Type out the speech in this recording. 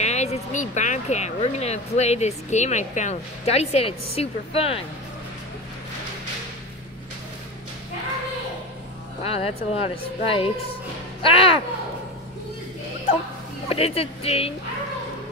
Guys, it's me, Bobcat. We're gonna play this game I found. Dottie said it's super fun. Wow, that's a lot of spikes. Ah! What is this thing?